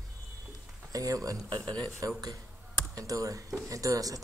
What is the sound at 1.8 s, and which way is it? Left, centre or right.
Speech, right.